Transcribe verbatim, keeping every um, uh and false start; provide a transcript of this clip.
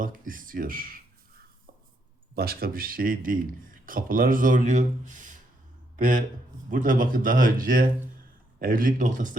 İstiyor. Başka bir şey değil. Kapıları zorluyor. Ve burada bakın, daha önce evlilik noktasında.